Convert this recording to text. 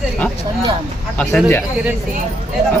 సంధ్య.